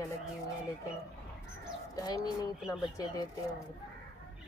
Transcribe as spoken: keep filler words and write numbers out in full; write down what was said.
लगी हुई हैं, लेकिन टाइम ही नहीं इतना बच्चे देते और।